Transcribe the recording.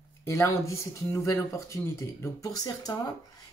Et là, on dit c'est une nouvelle opportunité. Donc pour certains,